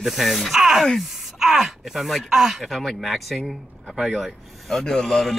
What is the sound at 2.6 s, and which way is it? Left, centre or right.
A man's voice, centre.